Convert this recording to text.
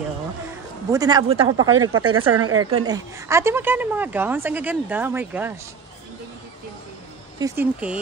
Buti na abutan ko pa kayo, nagpatay na sila ng aircon eh. Ate, magkano mga gowns? Ang gaganda, oh my gosh. 15K.